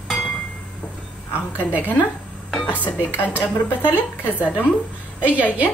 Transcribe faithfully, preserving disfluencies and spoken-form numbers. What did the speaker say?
አሁን ከእንደገና አስር ደቂቃ እንጨምርበታለን። ከዛ ደግሞ እያየን።